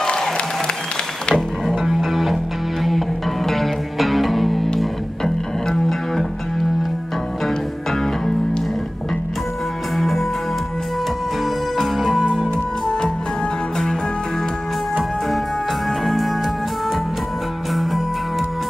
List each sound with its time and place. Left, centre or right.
0.0 s music: centre
1.3 s music: centre
1.9 s music: centre
3.4 s music: centre
9.9 s music: centre
11.8 s music: centre
12.4 s music: centre